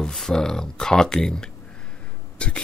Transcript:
Of caulking to